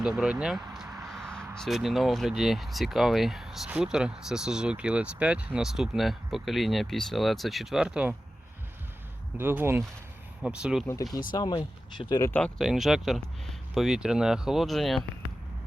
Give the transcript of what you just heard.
Доброго дня! Сьогодні на огляді цікавий скутер. Це Suzuki Let's 5, наступне покоління після Let's 4. Двигун абсолютно такий самий, 4 такта, інжектор, повітряне охолодження.